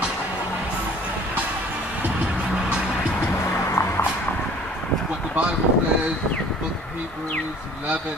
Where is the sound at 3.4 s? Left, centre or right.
Left.